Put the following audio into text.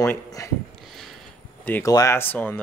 The glass on